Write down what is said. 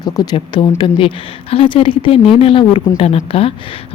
చెప్తూ ఉంటుంది. అలా జరిగితే నేను ఎలా ఊరుకుంటానక్క?